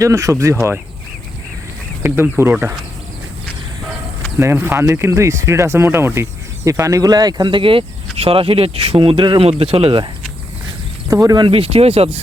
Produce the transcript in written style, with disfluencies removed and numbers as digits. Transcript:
জন্য সবজি হয় একদম পুরোটা। দেখেন পানির কিন্তু স্পিড আছে মোটামুটি। এই পানিগুলো এখান থেকে সরাসরি হচ্ছে সমুদ্রের মধ্যে চলে যায়। তো পরিমাণ বৃষ্টি হয়েছে অথচ।